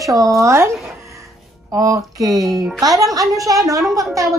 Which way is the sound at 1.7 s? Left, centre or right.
Right.